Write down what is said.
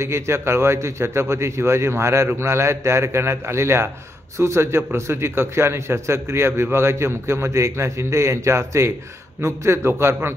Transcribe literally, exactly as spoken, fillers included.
पालिकेच्या कळवा येथील छत्रपती शिवाजी महाराज रुग्णालयात तयार करण्यात आलेल्या सुसज्ज प्रसूती कक्ष आणि शस्त्रक्रिया विभागाचे मुख्यमंत्री एकनाथ शिंदे यांच्या हस्ते नुकतेच लोकार्पण.